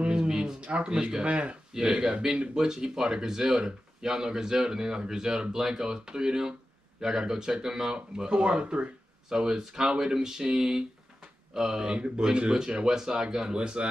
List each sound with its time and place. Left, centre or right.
0.0 s a sound: right
0.6 s a sound: right
0.8 s speech: right
1.2 s speech: right
1.7 s speech: centre; by 8.8 s right
9.3 s speech: right
11.5 s speech: right
13.6 s speech: right